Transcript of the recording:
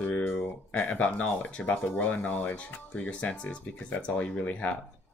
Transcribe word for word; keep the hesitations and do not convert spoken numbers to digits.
Through about knowledge, about the world and knowledge through your senses, because that's all you really have.